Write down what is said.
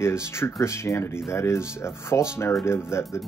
is true Christianity. That is a false narrative that the